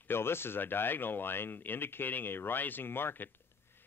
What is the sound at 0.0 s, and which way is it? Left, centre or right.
Speech, left.